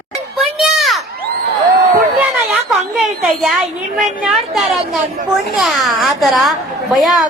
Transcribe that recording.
ಪುಣ್ಯ. ಪುಣ್ಯನ ಯಾಕೋ ಹಂಗೆ ಹೇಳ್ತಾ ಇದ್ಯಾ? ನಿಮ್ಮನ್ನ ನೋಡ್ತಾರ ನನ್ ಪುಣ್ಯ, ಆತರ ಭಯ.